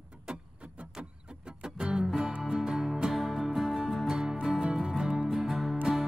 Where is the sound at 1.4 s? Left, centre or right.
Right.